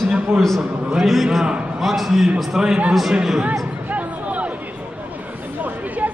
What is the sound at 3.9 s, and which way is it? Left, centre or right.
Music, right.